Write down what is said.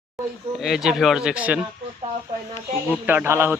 এই যে ভিউয়ার্স দেখছেন, গুড়টা ঢালা হচ্ছে।